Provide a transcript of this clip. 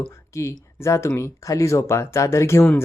की जा तुम्ही खाली झोपा, चादर घेऊन जा.